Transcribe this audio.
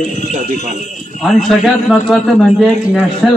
आणि सगळ्यात महत्त्वाचं म्हणजे एक नॅशनल.